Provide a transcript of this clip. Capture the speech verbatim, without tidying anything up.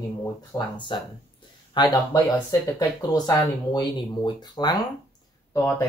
មួយខ្លាំងសិនហើយដើម្បីឲ្យសេដ្ឋកិច្ចគ្រួសារនីមួយនីមួយខ្លាំងតតែ។